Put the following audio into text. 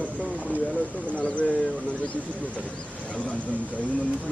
మొత్తం ఇప్పుడు వేల ఒక 40 క్యూసెక్లు ఉంటుంది. 500 నుంచి.